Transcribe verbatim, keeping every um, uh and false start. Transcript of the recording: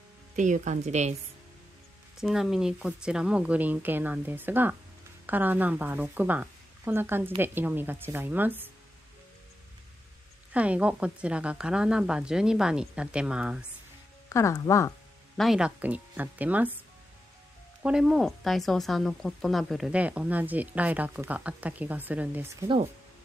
っていう感じです。ちなみにこちらもグリーン系なんですが、カラーナンバーろくばん、こんな感じで色味が違います。最後、こちらがカラーナンバーじゅうにばんになってます。カラーはライラックになってます。これもダイソーさんのコットナブルで同じライラックがあった気がするんですけど、